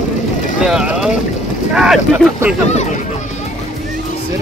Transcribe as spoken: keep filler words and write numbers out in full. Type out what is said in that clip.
No.